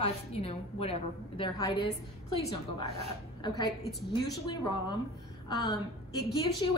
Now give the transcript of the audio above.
5, you know, whatever their height is. Please don't go by that, okay? It's usually wrong. It gives you